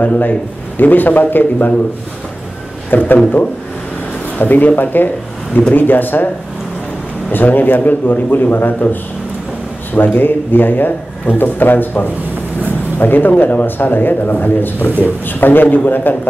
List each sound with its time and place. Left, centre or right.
0.0 s speech: left
2.9 s speech: left
4.4 s speech: left
9.9 s speech: left